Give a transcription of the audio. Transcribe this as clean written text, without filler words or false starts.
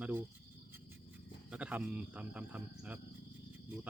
มาดู แล้วก็ทำทำทำทำนะครับ ดู